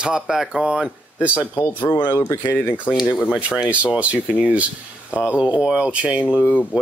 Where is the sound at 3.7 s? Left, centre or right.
Right.